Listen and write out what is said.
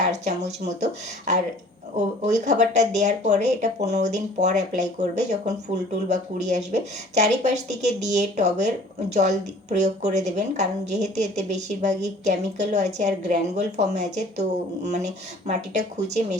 4 চামচ মতো। আর ওই খাবারটা দেওয়ার পরে এটা 15 দিন পর অ্যাপ্লাই করবে, যখন ফুল টুল বা কুড়ি আসবে। চারিপাশ থেকে দিয়ে টবের জল প্রয়োগ করে দেবেন, কারণ যেহেতু এতে বেশিরভাগই কেমিক্যালও আছে আর গ্র্যানুয়াল ফর্মে আছে, তো মানে মাটিটা খুঁচে।